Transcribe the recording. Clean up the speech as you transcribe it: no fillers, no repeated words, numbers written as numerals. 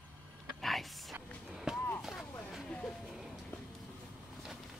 Nice.